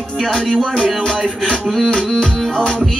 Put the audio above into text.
Girl, you a real wife. Oh, me.